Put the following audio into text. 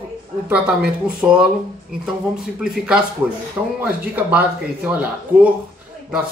O tratamento com solo, então vamos simplificar as coisas. Então, umas dicas básicas aí, você olhar a cor das